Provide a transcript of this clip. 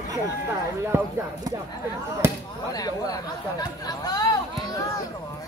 Tào lao chả biết đâu.